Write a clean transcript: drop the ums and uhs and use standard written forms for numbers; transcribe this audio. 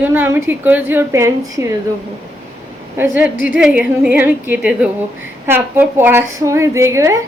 জন্য আমি ঠিক করেছি ওর প্যান্ট ছিঁড়ে দেবো, আচ্ছা ডিটাইগার নিয়ে আমি কেটে দেবো, তারপর পড়ার সময় দেখবে।